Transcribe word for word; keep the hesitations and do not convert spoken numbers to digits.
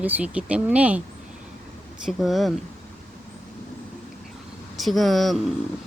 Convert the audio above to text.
수 있기 때문에 지금 지금.